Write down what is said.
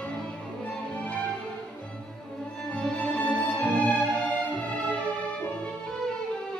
(no speech)